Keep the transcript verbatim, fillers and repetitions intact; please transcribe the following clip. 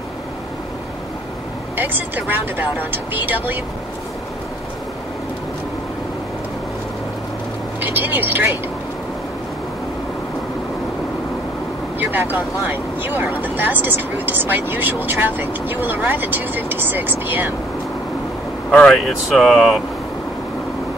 Exit the roundabout onto B W. Continue straight. You're back online. You are on the fastest route despite usual traffic. You will arrive at two fifty-six p m All right, it's uh,